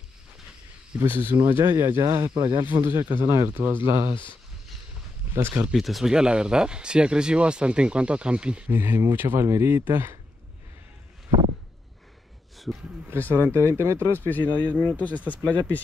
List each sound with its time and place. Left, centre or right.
0.9 s speech: right
5.3 s speech: right
5.7 s speech: centre
6.0 s speech: centre
8.6 s speech: right
9.5 s speech: right
12.7 s speech: centre
13.2 s speech: left
13.5 s speech: right
14.2 s speech: left
14.7 s speech: right
15.0 s speech: left